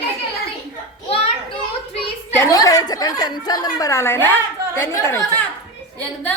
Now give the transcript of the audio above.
1, 2, 3. त्यांनी करायचं, कारण त्यांचा नंबर आलाय ना, त्यांनी करायचं. एकदम.